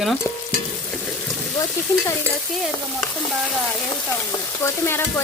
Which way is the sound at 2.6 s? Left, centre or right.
Centre.